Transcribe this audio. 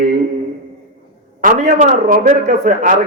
আমি আমার রবের কাছে আর।